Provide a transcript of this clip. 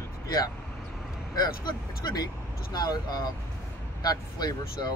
Yeah, it's good. It's good meat, just not packed with flavor. So.